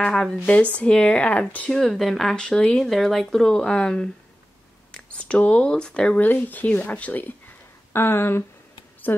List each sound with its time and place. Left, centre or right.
0.0 s speech: centre
1.7 s speech: centre
2.9 s speech: centre; by 8.5 s left